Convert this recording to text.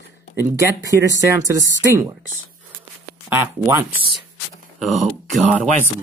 And get Peter Sam to the Steamworks. At once. Oh god, why is